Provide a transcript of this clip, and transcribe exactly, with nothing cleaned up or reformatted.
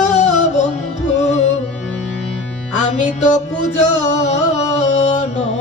বন্ধু আমি তো কুজন।